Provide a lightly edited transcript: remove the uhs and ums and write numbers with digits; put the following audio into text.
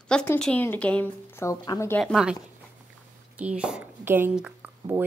Let's continue the game. So I'm gonna get my these gang boy.